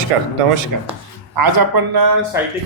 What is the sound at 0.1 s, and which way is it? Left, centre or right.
Speech, right.